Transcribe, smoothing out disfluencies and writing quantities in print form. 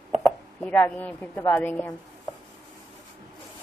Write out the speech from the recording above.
फिर आ गई हैं, फिर दबा देंगे हम।